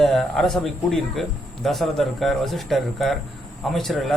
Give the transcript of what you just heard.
அரசவை கூடியிருக்கு. தசரதர் இருக்கார், வசிஷ்டர் இருக்கார், அமைச்சர் எல்லாம்.